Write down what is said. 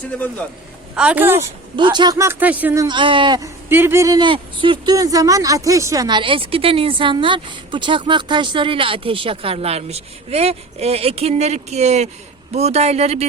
Arkadaş Bu çakmak taşının birbirine sürttüğün zaman ateş yanar. Eskiden insanlar bu çakmak taşlarıyla ateş yakarlarmış. Ve ekinleri, buğdayları bir